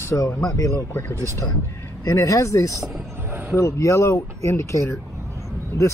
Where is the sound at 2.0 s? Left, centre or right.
Left.